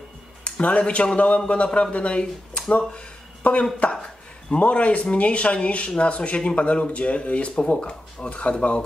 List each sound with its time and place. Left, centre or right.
0.4 s speech: left